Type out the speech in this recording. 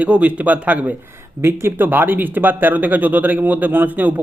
দিকেও বৃষ্টিপাত থাকবে। বিক্ষিপ্ত ভারী বৃষ্টিপাত 13 থেকে 14 তারিখের মধ্যে মনে হচ্ছে।